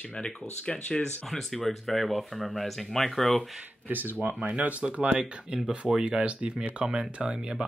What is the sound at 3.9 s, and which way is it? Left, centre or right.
Speech, right.